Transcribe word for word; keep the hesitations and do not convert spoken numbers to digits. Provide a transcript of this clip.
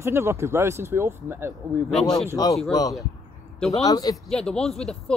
I think the Rocky Road, since we all uh, we mentioned Rocky Road, well, yeah. The ones, if, yeah, the ones with the foot.